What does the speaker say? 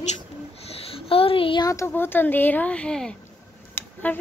और यहाँ तो बहुत अंधेरा है। और।